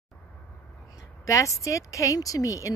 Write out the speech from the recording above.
Bastet came to me in